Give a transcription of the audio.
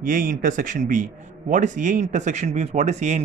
A intersection B. What is A intersection B means? What is A?